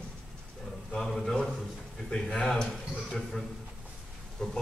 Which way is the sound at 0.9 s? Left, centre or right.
Centre.